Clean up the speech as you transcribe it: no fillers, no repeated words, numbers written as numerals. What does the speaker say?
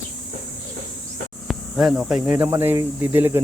Ayan, okay. Ngayon naman ay didiligan.